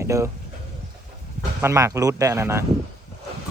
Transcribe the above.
เด้อ มันมักหลุดได้อันนั้นนะ